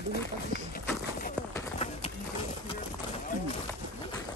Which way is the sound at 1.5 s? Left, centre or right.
Centre.